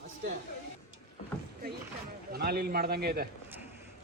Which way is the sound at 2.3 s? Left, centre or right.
Right.